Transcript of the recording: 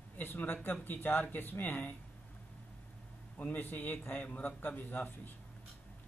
इस मुरक्कब की चार किस्में हैं, उनमें से एक है मुरक्कब इज़ाफ़ी।